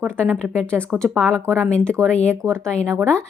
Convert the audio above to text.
కూరతోనే prepare చేసుకోవచ్చు. పాలకూర, మెంతి కూర, ఏ కూరతో అయినా కూడా.